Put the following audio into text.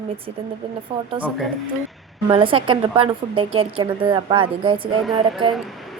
ഒരുമിച്ചിരുന്ന് പിന്നെ ഫോട്ടോസൊക്കെ എടുത്തു. നമ്മൾ സെക്കൻഡ് ട്രിപ്പാണ് ഫുഡൊക്കെ അടിക്കണത്. അപ്പോൾ ആദ്യം കഴിച്ച് കഴിഞ്ഞവരൊക്കെ.